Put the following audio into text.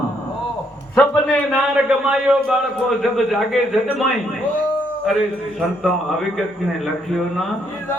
સપને નાર ગમાયો બાળકો જબ જાગે જદ માઈ. અરે સંતો, અવિગત ને લખ્યો ના.